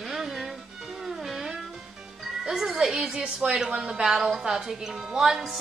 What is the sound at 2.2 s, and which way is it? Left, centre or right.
A woman's voice, centre.